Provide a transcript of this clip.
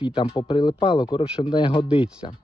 там поприлипало, коротше, не годиться.